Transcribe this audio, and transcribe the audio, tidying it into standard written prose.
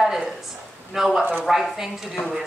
Is, know what the right thing to do is.